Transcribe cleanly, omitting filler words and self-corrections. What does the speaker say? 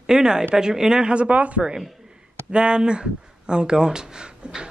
Uno, bedroom Uno has a bathroom. Then, oh God.